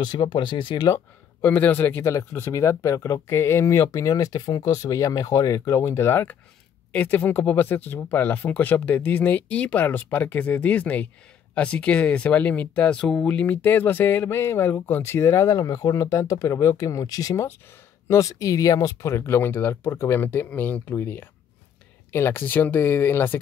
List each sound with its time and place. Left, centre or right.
0.0 s speech: left
1.4 s speech: centre
2.5 s speech: left; by 13.4 s centre
13.4 s speech: left